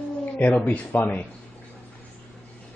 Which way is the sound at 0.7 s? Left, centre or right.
Left.